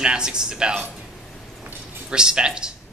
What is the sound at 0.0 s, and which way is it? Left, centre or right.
Speech, centre.